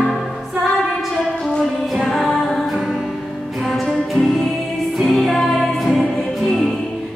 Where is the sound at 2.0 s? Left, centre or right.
Centre.